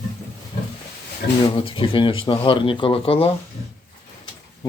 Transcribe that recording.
У нього такі, звісно, гарні колокола.